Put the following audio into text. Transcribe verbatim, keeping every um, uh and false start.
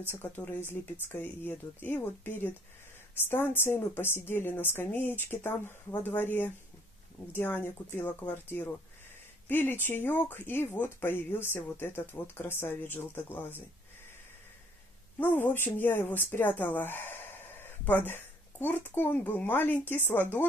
Которые из Липецка едут. И вот перед станцией мы посидели на скамеечке там во дворе, где Аня купила квартиру. Пили чаек, и вот появился вот этот вот красавец желтоглазый. Ну, в общем, я его спрятала под куртку. Он был маленький, с ладошку.